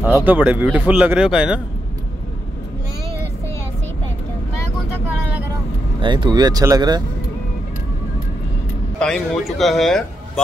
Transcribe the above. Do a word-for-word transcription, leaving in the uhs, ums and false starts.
आप तो बड़े ब्यूटीफुल लग रहे हो कायना। मैं ऐसे ऐसे ही पहनता हूँ। मैं कौन सा काला लग रहा हूँ? नहीं, तू भी अच्छा लग रहा है। टाइम हो चुका है।